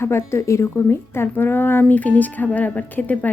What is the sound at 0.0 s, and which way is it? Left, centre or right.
Speech, left.